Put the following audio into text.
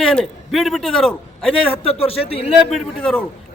ಏನು ಬೀಡ್ ಬಿಟ್ಟಿದ್ದಾರೆ ಅವರು. 5-5, 10-10 ವರ್ಷ ಆಯ್ತು, ಇಲ್ಲೇ ಬೀಡ್ ಬಿಟ್ಟಿದ್ದಾರೆ ಅವರು.